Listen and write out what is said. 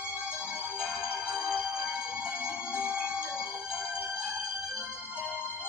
(no speech)